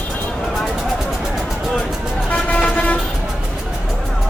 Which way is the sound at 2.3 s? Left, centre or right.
Left.